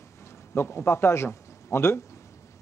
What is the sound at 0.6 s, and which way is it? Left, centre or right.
A man's voice, left.